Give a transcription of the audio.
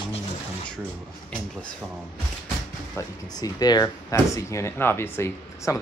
Dream come true of endless foam. But you can see there, that's the unit. And obviously some of